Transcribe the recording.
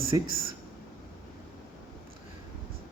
6.